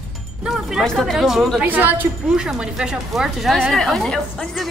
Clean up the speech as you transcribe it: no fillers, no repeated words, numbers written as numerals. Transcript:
Não, eu fui na câmera Mas tá todo mundo aqui. Aí ela te puxa, mano, e fecha a porta, já era, acabou. Antes de eu